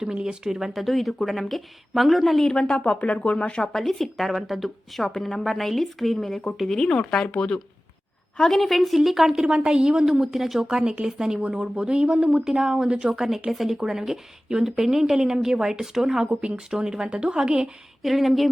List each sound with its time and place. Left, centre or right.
0.0 s speech: centre
2.6 s speech: left
3.6 s speech: centre
8.4 s speech: centre
9.5 s speech: right
12.9 s speech: right
13.1 s speech: centre
16.2 s speech: right
16.6 s speech: centre
18.0 s speech: centre